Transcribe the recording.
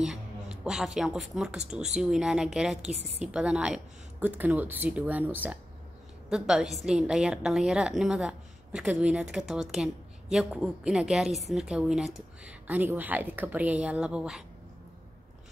Yahay. Waxaa fiican qofku markasta uu sii weynaanaa, garaadkiisa sii badanayo, godkana waad usii dhawaanaysaa. Dad baa waxay isleeyihin dhalinyaronimada markaad weynaato ka tabadkeen, yaa ku og inaad gaaraysid markaa weynaato. Aniga waxaa idinka baryayaa laba wax.